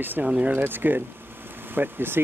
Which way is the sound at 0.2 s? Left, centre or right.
Right.